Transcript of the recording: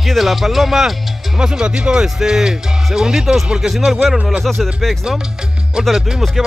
Aquí de La Paloma, nomás un ratito, segunditos, porque si no el güero nos las hace de pex, ¿no? Ahorita le tuvimos que